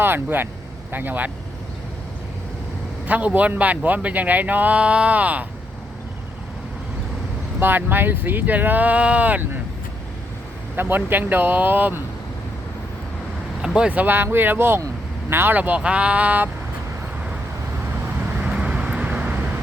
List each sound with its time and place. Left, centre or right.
0.0 s speech: right
3.1 s a man's voice: right
7.6 s a man's voice: right
10.8 s a man's voice: right
13.6 s vehicle: centre
13.9 s a man's voice: right
18.3 s vehicle: centre